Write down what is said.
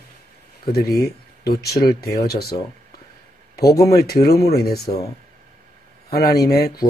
그들이 노출을 되어져서 복음을 들음으로 인해서 하나님의 구원.